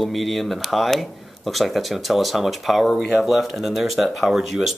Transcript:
Medium, and high. Looks like that's going to tell us how much power we have left. And then there's that powered USB.